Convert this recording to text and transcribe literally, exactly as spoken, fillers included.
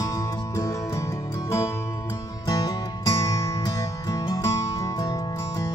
Stay.